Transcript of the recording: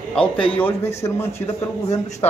A UTI hoje vem sendo mantida pelo governo do estado.